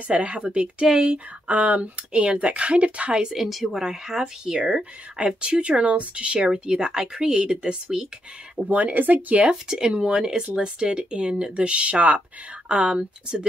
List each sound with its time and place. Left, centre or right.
0.1 s a woman's voice: right
1.5 s a woman's voice: right
3.3 s a woman's voice: centre; by 8.0 s right
8.6 s a woman's voice: right
9.4 s speech: right